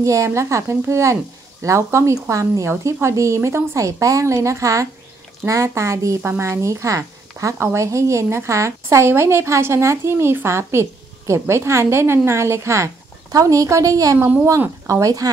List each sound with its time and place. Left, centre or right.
0.0 s a woman's voice: right